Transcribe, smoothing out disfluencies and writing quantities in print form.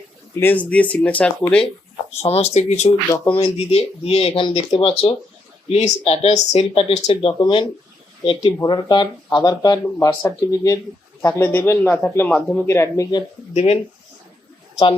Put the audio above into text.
Place দিয়ে signature করে সমস্ত কিছু ডকুমেন্ট দিয়ে এখানে দেখতে পাচ্ছ, "Please attach self attested document." একটি voter card, Aadhaar card, birth certificate থাকলে দেবেন, না থাকলে মাধ্যমিকের অ্যাডমিট কার্ড দেবেন। 4।